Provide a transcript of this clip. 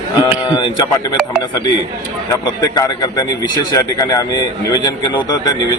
यांच्या पाठीमागे थांबण्यासाठी या प्रत्येक कार्यकर्त्यांनी विशेष या ठिकाणी आम्ही नियोजन केलं होतं. त्या नियोजन.